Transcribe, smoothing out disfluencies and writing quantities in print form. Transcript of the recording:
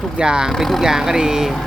ทุกอย่างเป็นทุกอย่างก็ดี